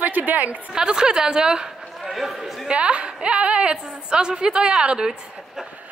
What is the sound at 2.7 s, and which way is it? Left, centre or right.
A woman's voice, right.